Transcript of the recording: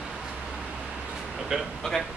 Okay. Okay.